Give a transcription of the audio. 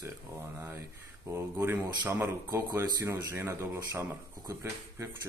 Govorimo o šamaru, koliko je sinoć žena dobilo šamar, koliko je prekjuče.